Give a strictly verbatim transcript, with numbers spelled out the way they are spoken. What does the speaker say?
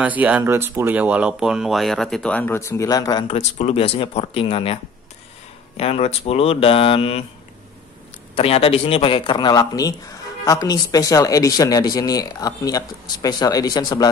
Masih Android sepuluh ya, walaupun wired itu Android sembilan, Android sepuluh biasanya portingan ya. Ya, Android sepuluh, dan ternyata di sini pakai kernel Agni, Agni Special Edition ya. Di sini Agni Special Edition sebelas.